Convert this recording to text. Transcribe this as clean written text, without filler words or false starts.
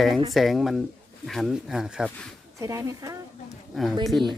งมันหันครับ ใช้ได้ไหมคะ ขึ้น